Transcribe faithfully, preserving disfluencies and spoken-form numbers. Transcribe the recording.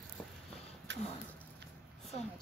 Come on. So much.